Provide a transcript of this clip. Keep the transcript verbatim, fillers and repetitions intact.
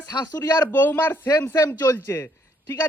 শাশুড়ি আর বৌমার same same চলছে, ঠিক আছে।